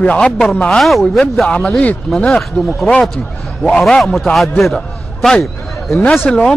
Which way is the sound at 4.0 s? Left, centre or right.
Centre.